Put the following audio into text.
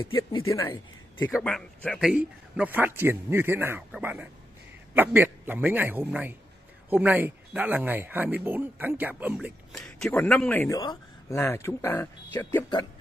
Tiết như thế này thì các bạn sẽ thấy nó phát triển như thế nào các bạn ạ. Đặc biệt là mấy ngày hôm nay. Hôm nay đã là ngày 24 tháng Chạp âm lịch. Chỉ còn 5 ngày nữa là chúng ta sẽ tiếp cận.